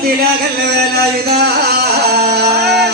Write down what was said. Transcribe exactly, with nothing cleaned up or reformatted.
Velayudha.